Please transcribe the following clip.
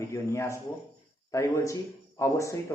Video নিয়ে আসবো। তাই বলছি অবশ্যই।